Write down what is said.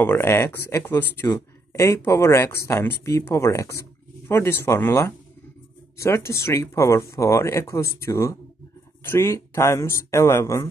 Power x equals to a power x times b power x. For this formula, 33 power 4 equals to 3 times 11.